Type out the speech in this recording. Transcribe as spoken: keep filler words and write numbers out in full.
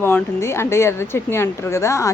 బాగుంటుంది. అంటే ఎర్ర చట్నీ అంటారు కదా, ఆ.